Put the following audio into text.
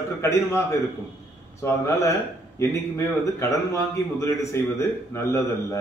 சற்று கடினமாக இருக்கும். ஸோ அதனால என்னைக்குமே வந்து கடன் வாங்கி முதலீடு செய்வது நல்லதல்ல.